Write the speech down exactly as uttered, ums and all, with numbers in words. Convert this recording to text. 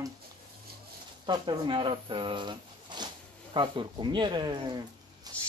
Toată lumea arată casuri cu miere.